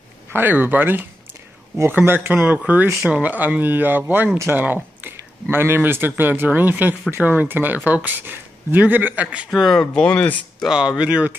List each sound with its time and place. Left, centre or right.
0.3 s speech: right
2.9 s speech: centre
3.2 s speech: centre
9.5 s speech: centre
10.7 s speech: centre